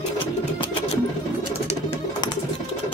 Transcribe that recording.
(no speech)